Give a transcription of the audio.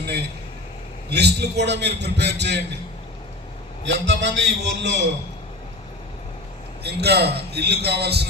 లిస్టులు కూడా మీరు ప్రిపేర్ చేయండి. ఎంతమంది ఈ ఊర్లో ఇంకా ఇల్లు కావాల్సిన.